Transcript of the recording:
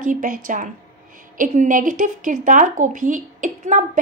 की पहचान। एक नेगेटिव किरदार को भी इतना।